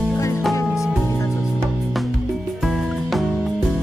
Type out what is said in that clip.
색깔이 석양이 있습니다. 져서.